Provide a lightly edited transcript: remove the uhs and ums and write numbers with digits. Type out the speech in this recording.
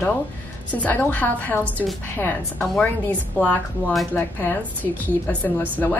Since I don't have houndstooth pants, I'm wearing these black wide leg pants to keep a similar silhouette.